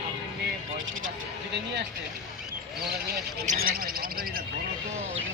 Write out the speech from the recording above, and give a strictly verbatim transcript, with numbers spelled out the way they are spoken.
মেয়ে বয়স ঠিক আছে, দুইটা নিয়ে আসছেন, নিয়ে আসছেন, দুইটা নিয়ে আসছেন। বড় তো।